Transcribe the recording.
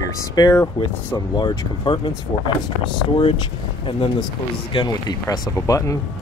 Spare with some large compartments for extra storage, and then this closes again with the press of a button.